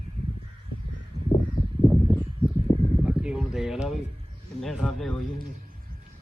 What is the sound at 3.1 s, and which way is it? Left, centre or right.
Speech, centre.